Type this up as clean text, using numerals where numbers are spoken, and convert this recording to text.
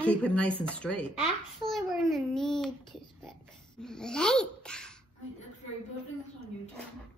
Keep him nice and straight. Actually, we're going to need toothpicks. Later. Are you posting this on YouTube?